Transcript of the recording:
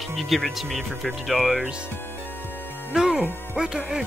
Can you give it to me for $50? No! What the heck?